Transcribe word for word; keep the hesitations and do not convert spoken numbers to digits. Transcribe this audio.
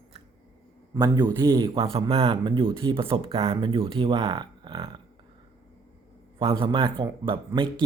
มันอยู่ที่ความสามารถมันอยู่ที่ประสบการณ์ มันอยู่ที่ว่า ความสามารถของแบบไม่เ